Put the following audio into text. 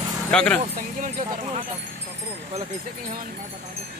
काकरो? संगी मन के करवा। बोला कैसे कहीं हमन?